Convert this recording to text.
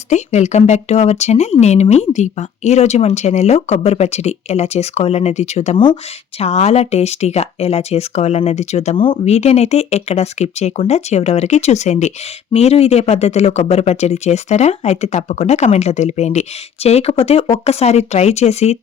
నమస్తే, welcome back to our channel. నేను మీ దీప. ఈరోజు మన ఛానల్లో కొబ్బరి పచ్చడి ఎలా చేసుకోవాలన్నది చూద్దాము. చాలా టేస్టీగా ఎలా చేసుకోవాలన్నది చూద్దాము. వీడియోనైతే ఎక్కడ స్కిప్ చేయకుండా చివరి వరకు చూసేయండి. మీరు ఇదే పద్ధతిలో కొబ్బరి పచ్చడి చేస్తారా? అయితే తప్పకుండా కమెంట్లో తెలిపేయండి. చేయకపోతే ఒక్కసారి ట్రై చేసి